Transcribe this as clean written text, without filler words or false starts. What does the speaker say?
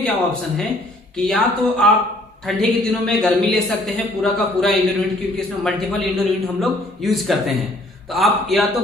क्या ऑप्शन है कि या तो आप ठंडे के दिनों में गर्मी ले सकते हैं पूरा का पूरा इंडोर यूनिट, क्योंकि इसमें multiple indoor unit हम लोग यूज करते हैं, तो आप या तो।